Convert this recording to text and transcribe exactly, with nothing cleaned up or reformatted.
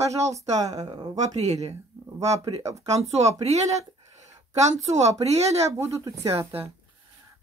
Пожалуйста, в апреле. В апре-, в концу апреля, к концу апреля будут утята.